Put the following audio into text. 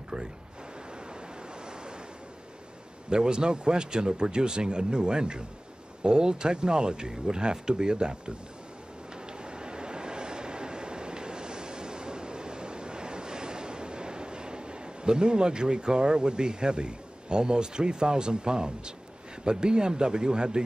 There was no question of producing a new engine. Old technology would have to be adapted. The new luxury car would be heavy, almost 3,000 pounds, but BMW had to